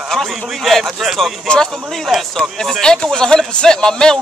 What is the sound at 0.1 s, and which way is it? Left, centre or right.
A man's voice, centre.